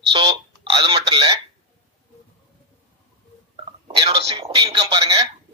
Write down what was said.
So அது மட்டும் இல்ல, என்னோட ஷிஃப்ட் இன்கம் பாருங்க.